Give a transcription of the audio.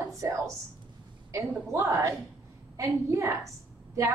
Cells in the blood, and yes, that